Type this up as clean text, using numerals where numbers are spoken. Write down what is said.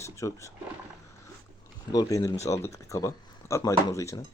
Çok güzel. Lor peynirimizi aldık bir kaba. At maydanozu içine.